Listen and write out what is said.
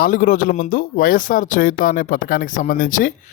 4 రోజుల ముందు వైఎస్ఆర్ చేయూత అనే పథకానికి సంబంధించి